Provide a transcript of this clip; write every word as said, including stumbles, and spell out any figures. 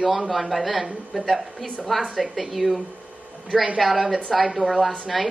Long gone by then, but that piece of plastic that you drank out of at side door last night.